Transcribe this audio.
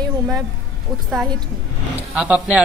हूँ, मैं उत्साहित हूँ। आप अपने।